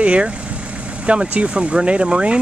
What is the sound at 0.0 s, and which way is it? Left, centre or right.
Speech, right.